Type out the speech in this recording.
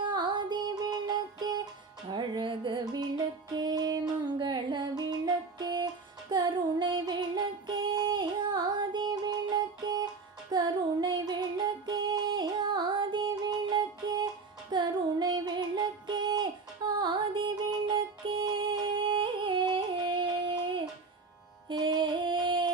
ஆதி விளக்கே, அழகு விளக்கே, மங்கள விளக்கே, கருணை விளக்கே, ஆதி விளக்கே, கருணை விளக்கே, ஆதி விளக்கே, கருணை விளக்கே, ஆதி விளக்கே. ஏ.